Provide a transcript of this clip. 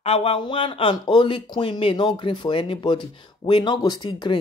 Our one and only Queen May no gree for anybody. We no go still gree.